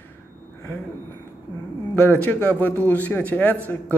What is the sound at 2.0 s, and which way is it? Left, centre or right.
Speech, left.